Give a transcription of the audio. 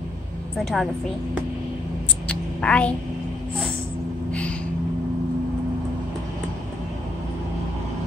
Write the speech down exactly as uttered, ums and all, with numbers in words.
Photography. Bye.